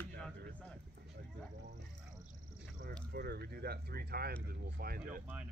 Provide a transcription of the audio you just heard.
Yeah, like the long 100 footer. We do that 3 times and we'll find it.